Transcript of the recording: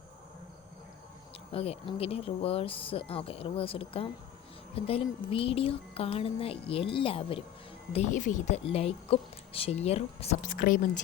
Okay, നമുക്കിനി reverse, okay, reverse എടുക്കാം. എന്തായാലും വീഡിയോ കാണുന്ന എല്ലാവരും ദയവ് ചെയ്ത് ലൈക്കും ഷെയറും സബ്സ്ക്രൈബും.